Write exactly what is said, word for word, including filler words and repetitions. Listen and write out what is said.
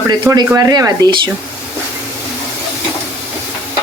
આપણે થોડીક વાર રહેવા દઈશું.